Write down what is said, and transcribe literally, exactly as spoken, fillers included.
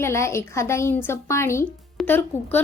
आपल्याला एखादा इंच पाणी तर कुकर.